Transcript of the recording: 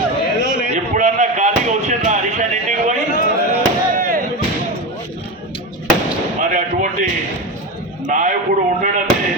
ఎప్పుడన్నా ఖాళీగా వచ్చిందా హరీష్ ఇంటికి పోయి? మరి అటువంటి నాయకుడు ఉండడమే.